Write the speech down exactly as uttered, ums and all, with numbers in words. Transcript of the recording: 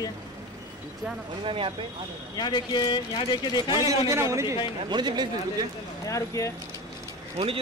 नीचे आना। मोनी मैम यहाँ पे, यहाँ देखिए, यहाँ देखिए, देखा है ना मोनी जी, रुकिए ना, मोनी जी, मोनी जी प्लीज प्लीज रुकिए, यहाँ रुकिए। मोनी जी।